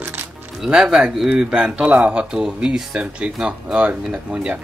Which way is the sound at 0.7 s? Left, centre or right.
Centre.